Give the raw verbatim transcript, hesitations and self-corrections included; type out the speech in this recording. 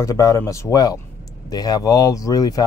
About them as well. They have all really fast.